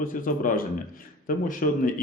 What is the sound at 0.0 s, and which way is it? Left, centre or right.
Speech, left.